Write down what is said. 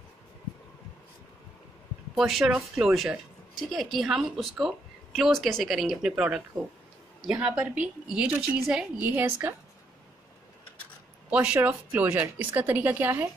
Posture of closure, ठीक है, कि हम उसको क्लोज कैसे करेंगे अपने प्रोडक्ट को। यहाँ पर भी ये जो चीज़ है ये है इसका posture of closure. इसका तरीका क्या है?